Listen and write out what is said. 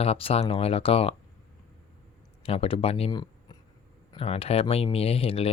นะครับ สร้างน้อยแล้วก็ ปัจจุบันนี้ แทบไม่มีให้เห็นเลย